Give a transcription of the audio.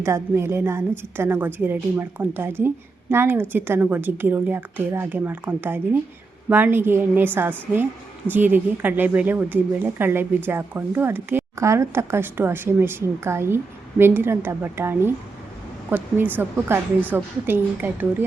ಇದಾದಮೇಲೆ ನಾನು ಚಿತ್ರಾನ್ನ ಗೊಜ್ಜಿಗೆ ರೆಡಿ ಮಾಡ್ಕೊತಾ ಇದ್ದೀನಿ. ನಾನಿವತ್ತು ಚಿತ್ರಾನ್ನ ಗೊಜ್ಜಿಗೆ ಈರುಳ್ಳಿ ಹಾಕ್ತೀರ ಹಾಗೆ ಮಾಡ್ಕೊತಾ ಇದ್ದೀನಿ. ಬಾಣಲಿಗೆ ಎಣ್ಣೆ, ಸಾಸಿವೆ, ಜೀರಿಗೆ, ಕಡಲೆಬೇಳೆ, ಉದ್ದಿನಬೇಳೆ, ಕಡಲೆ ಬೀಜ ಹಾಕ್ಕೊಂಡು ಅದಕ್ಕೆ ಖಾರಕ್ಕೆ ತಕ್ಕಷ್ಟು ಹಸಿಮೆಣಸಿನ್ಕಾಯಿ, ಬೆಂದಿರೋಂಥ ಬಟಾಣಿ, ಕೊತ್ತಂಬರಿ ಸೊಪ್ಪು, ಕರ್ಬೇವಿನ ಸೊಪ್ಪು, ತೆಂಗಿನಕಾಯಿ ತುರಿ.